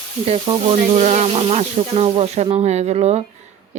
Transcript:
দেখো বন্ধুরা, আমার মাছ শুকনো বসানো হয়ে গেল।